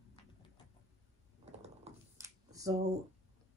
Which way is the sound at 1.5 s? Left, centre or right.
Centre.